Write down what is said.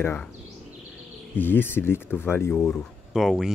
E esse líquido vale ouro. Só o